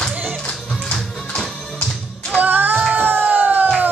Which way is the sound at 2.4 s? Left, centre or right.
Right.